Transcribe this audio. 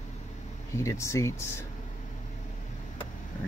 Heated seats.